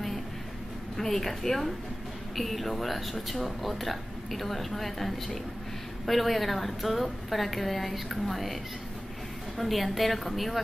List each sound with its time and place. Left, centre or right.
0.9 s speech: centre
9.6 s speech: centre